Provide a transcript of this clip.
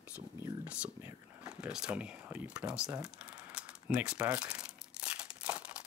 Submered, Submered. You guys tell me how you pronounce that. Next pack.